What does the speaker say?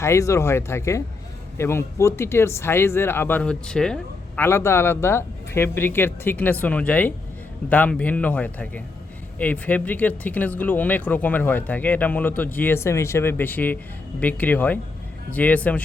সাইজের হয়ে থাকে এবং প্রতিটার সাইজের আবার হচ্ছে আলাদা আলাদা ফেব্রিকের থিকনেস অনুযায়ী দাম ভিন্ন হয়ে থাকে। এই ফেব্রিকের থিকনেসগুলো অনেক রকমের হয়ে থাকে। এটা মূলত জিএসএম হিসেবে বেশি বিক্রি হয়। জিএসএম।